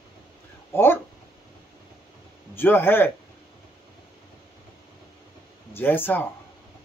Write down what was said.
और जो है जैसा।